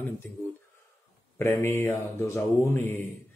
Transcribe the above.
Hem tingut premi al 2-1 i,